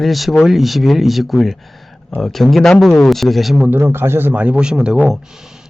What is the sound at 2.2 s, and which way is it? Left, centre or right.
Speech, centre.